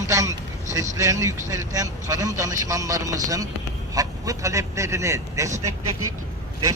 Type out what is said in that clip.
Seslerini yükselten tarım danışmanlarımızın haklı taleplerini destekledik.